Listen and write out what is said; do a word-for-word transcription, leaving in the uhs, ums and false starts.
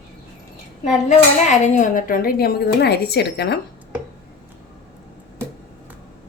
നല്ലപോലെ അരഞ്ഞു വന്നിട്ടുണ്ട്. ഇനി നമുക്കിതൊന്ന് അരിച്ചെടുക്കണം.